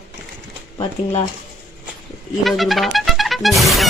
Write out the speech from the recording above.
பார்த்தீங்களா? 20 ரூபா, 100 ரூபா.